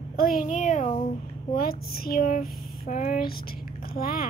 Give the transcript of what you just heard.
Oh, you're new. What's your first class?